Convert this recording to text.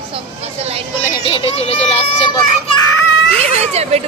সব বাসের লাইনগুলো হেঁটে হেঁটে চলে চলে আসছে। কি হয়েছে? বেটু?